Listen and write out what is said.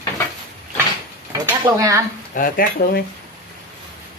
Rồi cắt luôn nha anh. Cắt luôn đi.